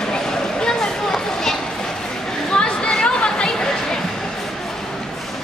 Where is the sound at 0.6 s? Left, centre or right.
Centre.